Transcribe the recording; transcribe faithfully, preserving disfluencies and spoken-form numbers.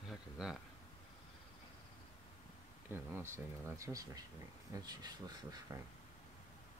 The heck is that? Yeah, I want to say no, that's interesting. Interesting.